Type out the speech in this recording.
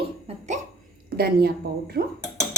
ಮತ್ತು ಧನಿಯಾ ಪೌಡ್ರು.